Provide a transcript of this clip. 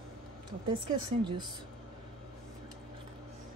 Tô até esquecendo disso.